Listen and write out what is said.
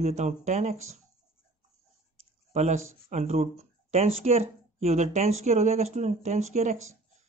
देता हूँ tan x plus under root tan square, ये उधर टेन स्क्वायर हो जाएगा student, tan square x.